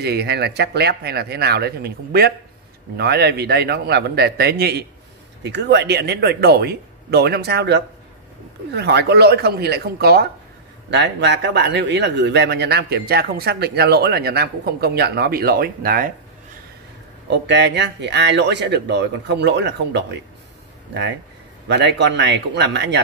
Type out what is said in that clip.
Gì hay là chắc lép hay là thế nào đấy thì mình không biết. Mình nói đây vì đây nó cũng là vấn đề tế nhị. Thì cứ gọi điện đến đổi, đổi làm sao được, hỏi có lỗi không thì lại không có. Đấy, và các bạn lưu ý là gửi về mà Nhật Nam kiểm tra không xác định ra lỗi là Nhật Nam cũng không công nhận nó bị lỗi. Đấy, ok nhá, thì ai lỗi sẽ được đổi, còn không lỗi là không đổi. Đấy, và đây con này cũng là mã Nhật.